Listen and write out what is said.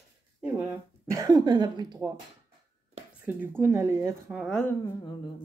Et voilà, on en a pris trois. Parce que du coup, on allait être en rade.